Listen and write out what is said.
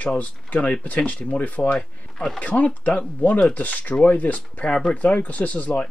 I was going to potentially modify. I kind of don't want to destroy this power brick though, because this is like